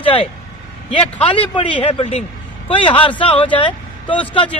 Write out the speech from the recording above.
जाए, ये खाली पड़ी है बिल्डिंग, कोई हादसा हो जाए तो उसका।